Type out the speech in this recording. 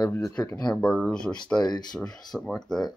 Whenever you're cooking hamburgers or steaks or something like that.